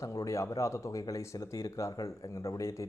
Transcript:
தங்களுடைய அபராத தொகைகளை செலுத்தியிருக்கிறார்கள் என்கின்ற விடயத்தை.